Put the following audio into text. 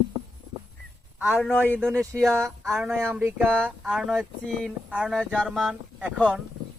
আর নয় ইন্দোনেশিয়া, আর নয় আমেরিকা, আর নয় চীন, আর নয় জার্মান, এখন।